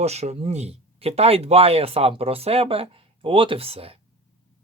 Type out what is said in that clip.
Що ні. Китай дбає сам про себе, от і все.